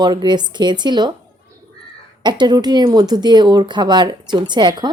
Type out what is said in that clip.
পর গ্রেপস খেয়েছিল। একটা রুটিনের মধ্য দিয়ে ওর খাবার চলছে এখন।